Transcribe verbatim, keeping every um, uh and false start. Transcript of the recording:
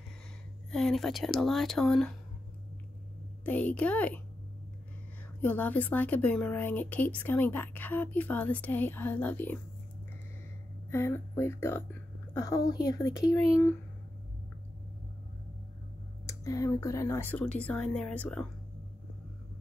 And if I turn the light on, there you go. Your love is like a boomerang, it keeps coming back. Happy Father's Day, I love you. And we've got a hole here for the keyring, and we've got a nice little design there as well.